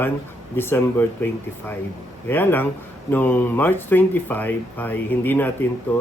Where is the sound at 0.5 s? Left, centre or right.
Centre.